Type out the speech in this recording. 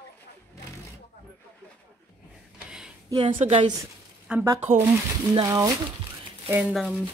Yeah, so guys, I'm back home now, and